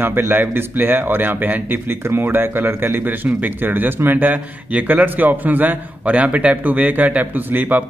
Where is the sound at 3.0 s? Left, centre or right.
Right.